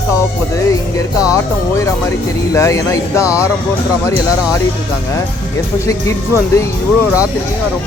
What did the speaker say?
ஆக போகுது. இங்கே இருக்க ஆட்டம் ஓயிற மாதிரி தெரியல. ஏன்னா இதுதான் ஆரம்பன்ற மாதிரி எல்லாரும் ஆடிட்டு இருக்காங்க. எஸ்பெஷலி கிட்ஸ் வந்து இவ்வளோ ராத்திரிலையும் ரொம்ப.